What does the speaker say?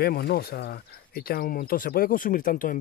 Vemos, ¿no? O sea, echan un montón. Se puede consumir tanto en